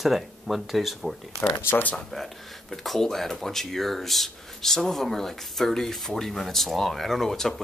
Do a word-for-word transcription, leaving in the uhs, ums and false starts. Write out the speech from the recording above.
Today. Monday, today's the fourteenth. All right, so that's not bad. But Colt had a bunch of yours. Some of them are like thirty, forty minutes long. I don't know what's up with